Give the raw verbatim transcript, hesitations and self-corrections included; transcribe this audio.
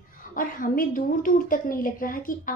और हमें दूर दूर तक नहीं लग रहा कि।